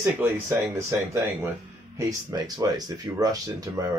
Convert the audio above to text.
Basically saying the same thing with haste makes waste. If you rushed into marriage,